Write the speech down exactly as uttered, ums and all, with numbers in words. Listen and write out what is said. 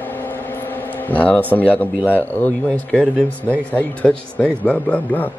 Now, some of y'all gonna be like, oh, you ain't scared of them snakes. How you touch snakes? Blah, blah, blah.